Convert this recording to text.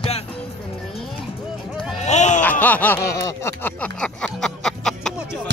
Oh!